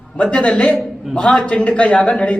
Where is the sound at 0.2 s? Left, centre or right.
Centre.